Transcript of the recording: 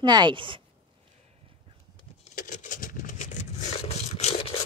Nice.